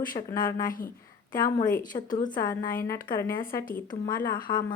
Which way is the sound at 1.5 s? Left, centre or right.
Left.